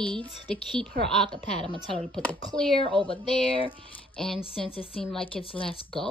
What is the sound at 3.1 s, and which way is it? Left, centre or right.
Speech, left.